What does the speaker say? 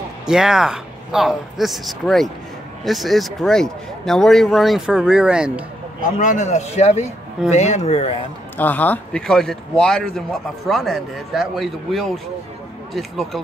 Yeah. Oh, this is great. This is great. Now, what are you running for a rear end? I'm running a Chevy van rear end. Because it's wider than what my front end is. That way the wheels just look a